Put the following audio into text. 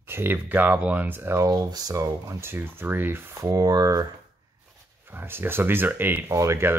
Cave goblins, elves. So 1, 2, 3, 4, 5, 6. So these are 8 all together.